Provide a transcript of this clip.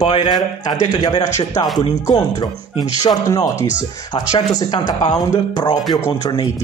Poirier ha detto di aver accettato un incontro in short notice a 170 pound proprio contro Nate.